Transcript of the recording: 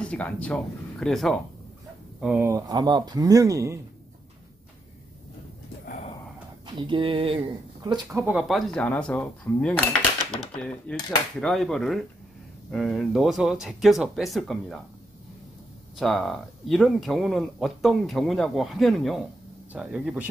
빠지지가 않죠. 그래서 아마 분명히 이게 클러치 커버가 빠지지 않아서 분명히 이렇게 일자 드라이버를 넣어서 제껴서 뺐을 겁니다. 자, 이런 경우는 어떤 경우냐고 하면은요. 자, 여기 보시면.